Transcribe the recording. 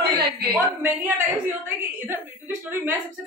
लग गई। और many a times ये होता है कि इधर बेटू की स्टोरी मैं सबसे।